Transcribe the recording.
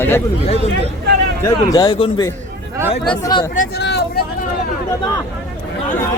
जय कुणबी. मस्त.